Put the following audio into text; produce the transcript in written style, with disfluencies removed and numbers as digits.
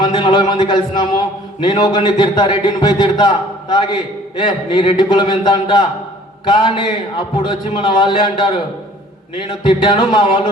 మంది 40 మంది కలిసినాము. నేను ఒకరిని తిడతా, రెడ్డిని పోయి తిడతా తాగి, ఏ నీ రెడ్డి కులం ఎంత అంట. కానీ అప్పుడు వచ్చి మన వాళ్ళే అంటారు, నేను తిట్టాను, మా వాళ్ళు.